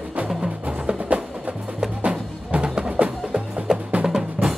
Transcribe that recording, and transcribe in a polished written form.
(no speech)